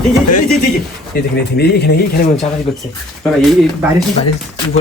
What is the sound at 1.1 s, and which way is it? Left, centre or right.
Speech, left.